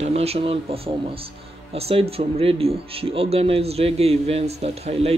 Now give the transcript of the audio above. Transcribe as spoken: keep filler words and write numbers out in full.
International performers. Aside from radio, she organized reggae events that highlighted.